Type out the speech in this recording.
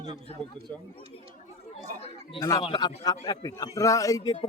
কিছু বলতে চান? না, না, এক মিনিট। আপনারা এই যে।